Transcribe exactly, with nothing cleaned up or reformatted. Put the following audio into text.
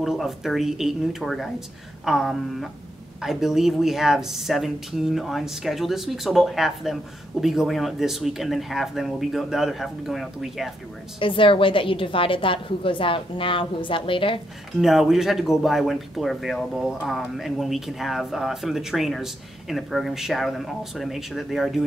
Total of thirty-eight new tour guides. Um, I believe we have seventeen on schedule this week, so about half of them will be going out this week, and then half of them will be go. The other half will be going out the week afterwards. Is there a way that you divided that? Who goes out now, who goes out later? No, we just had to go by when people are available, um, and when we can have uh, some of the trainers in the program shadow them also to make sure that they are doing.